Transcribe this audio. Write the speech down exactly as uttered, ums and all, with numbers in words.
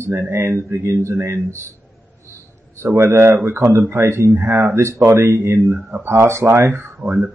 And then ends, begins and ends. So whether we're contemplating how this body in a past life or in the